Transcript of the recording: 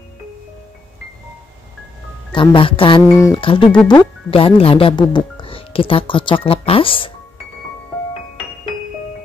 Tambahkan kaldu bubuk dan lada bubuk. Kita kocok lepas.